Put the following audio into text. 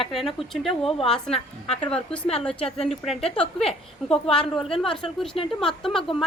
ఎక్కడైనా కూర్చుంటే ఓ వాసన, అక్కడ వరకు స్మెల్ వచ్చేస్తుందండి. ఇప్పుడంటే తక్కువే, ఇంకొక వారం రోజులు కానీ వర్షాలు కురిసినంటే మొత్తం మా గుమ్మ.